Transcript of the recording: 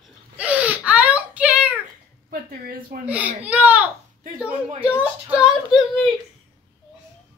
I don't care. But there is one more. No. There's one more. Don't talk to me.